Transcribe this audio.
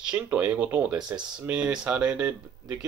ちんと英語等で説明されでき。